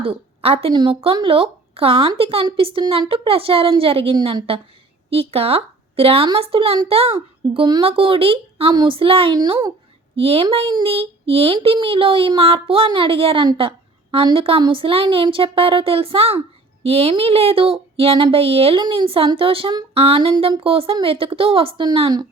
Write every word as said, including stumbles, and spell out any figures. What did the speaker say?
అతని ముఖంలో కాంతి కనిపిస్తుందంటూ ప్రచారం జరిగిందంట. ఇక గ్రామస్తులంతా గుమ్మగూడి ఆ ముసలాయన్ను ఏమైంది, ఏంటి మీలో ఈ మార్పు అని అడిగారంట. అందుకు ఆ ముసలాయన ఏం చెప్పారో తెలుసా? ఏమీ లేదు, ఎనభై ఏళ్ళు నేను సంతోషం ఆనందం కోసం వెతుకుతూ వస్తున్నాను.